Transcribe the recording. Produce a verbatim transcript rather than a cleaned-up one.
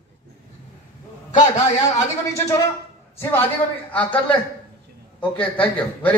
Cut. हाँ, यहाँ आदि को नीचे छोड़ो, सिर्फ आदि को हाँ, कर ले। Okay, thank you very.